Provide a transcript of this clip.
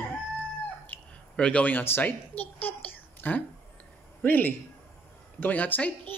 We're going outside? Huh? Really? Going outside?